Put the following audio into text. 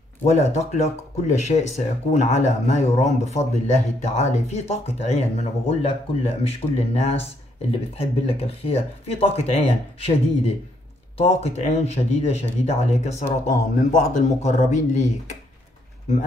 ولا تقلق، كل شيء سيكون على ما يرام بفضل الله تعالى. في طاقة عين، ما أنا بقول لك مش كل الناس اللي بتحب لك الخير، في طاقة عين شديدة، طاقة عين شديدة شديدة عليك يا سرطان من بعض المقربين ليك.